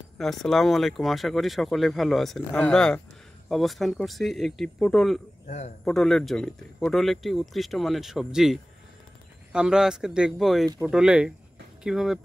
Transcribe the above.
আসসালামু আলাইকুম, আশা করি সকলে ভালো আছেন। আমরা অবস্থান করছি একটি পটলের জমিতে। পটল একটি উৎকৃষ্ট মানের সবজি। আমরা আজকে দেখব এই পটলে কিভাবে।